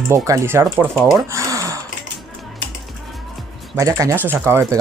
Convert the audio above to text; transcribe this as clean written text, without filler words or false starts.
Vocalizar, por favor. Vaya cañazos acabo de pegar.